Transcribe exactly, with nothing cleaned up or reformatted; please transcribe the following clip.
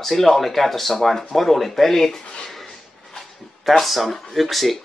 Silloin oli käytössä vain moduulipelit. Tässä on yksi.